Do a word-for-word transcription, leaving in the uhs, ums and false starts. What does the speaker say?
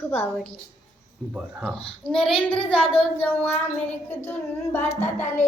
खूप आवडली. बरं, हां. नरेंद्र जाधव जेव्हा अमेरिकेतून भारतात आले.